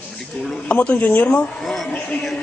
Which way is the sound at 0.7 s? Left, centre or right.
Left.